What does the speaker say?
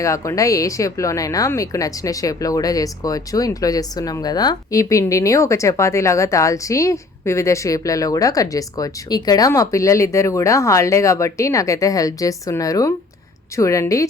కాకుండా ఏ షేప్లోనైనా మీకు నచ్చిన షేప్లో కూడా చేసుకోవచ్చు. ఇంట్లో చేస్తున్నాం కదా. ఈ పిండిని ఒక చపాతీలాగా తాల్చి వివిధ షేప్లలో కూడా కట్ చేసుకోవచ్చు. ఇక్కడ మా పిల్లలు ఇద్దరు కూడా హాలిడే కాబట్టి నాకైతే హెల్ప్ చేస్తున్నారు. చూడండి.